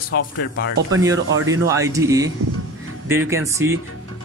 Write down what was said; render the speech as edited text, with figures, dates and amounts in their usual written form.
Software part. Open your Arduino IDE. There you can see.